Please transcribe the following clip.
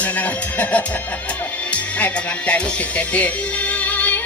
นะครับ ให้กำลังใจลูกศิษย์เต็มที่